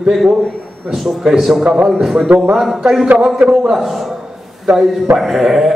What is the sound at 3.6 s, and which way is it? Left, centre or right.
A man's voice, centre.